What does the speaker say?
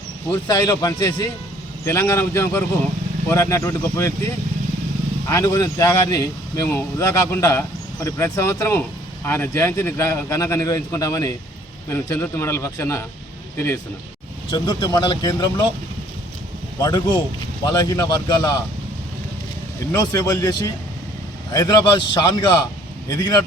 పూర్తి స్థాయిలో పనిచేసి తెలంగాణ ఉద్యమం కొరకు పోరాడినటువంటి గొప్ప వ్యక్తి. ఆయన గురించి త్యాగాన్ని మేము వృధా కాకుండా మరి ప్రతి సంవత్సరము ఆయన జయంతిని ఘనంగా నిర్వహించుకుంటామని మేము చందుర్తి మండల పక్షాన తెలియజేస్తున్నాం. చందుర్తి మండల కేంద్రంలో బడుగు బలహీన వర్గాల ఎన్నో సేవలు చేసి హైదరాబాద్ షాన్గా ఎదిగిన.